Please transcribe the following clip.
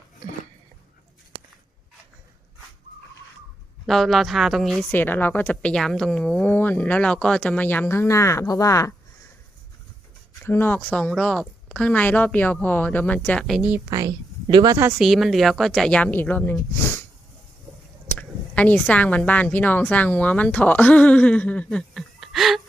เราทาตรงนี้เสร็จแล้วเราก็จะไปย้ำตรงนู้น แล้วเราก็จะมาย้ำข้างหน้า เพราะว่า ข้างนอกสองรอบ ข้างในรอบเดียวพอ เดี๋ยวมันจะไอ้นี่ไป หรือว่าถ้าสีมันเหลือก็จะย้ำอีกรอบหนึ่ง อันนี้สร้างมันบ้านพี่น้องสร้างหัวมันเถาะ